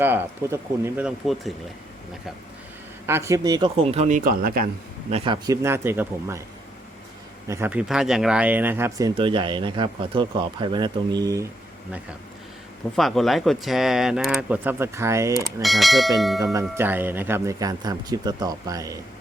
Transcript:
ก็พุทธคุณนี้ไม่ต้องพูดถึงเลยนะครับ คลิปนี้ก็คงเท่านี้ก่อนแล้วกันนะครับ คลิปหน้าเจอกับผมใหม่ นะครับผิดพลาดอย่างไรนะครับเซียนตัวใหญ่นะครับ ขอโทษขออภัยไว้ณตรงนี้นะครับ ผมฝากกดไลค์กดแชร์นะฮะกด Subscribe นะครับ เพื่อเป็นกำลังใจนะครับในการทำคลิปต่อๆไป